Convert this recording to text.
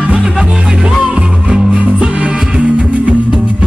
¿Dónde está Goma y tú?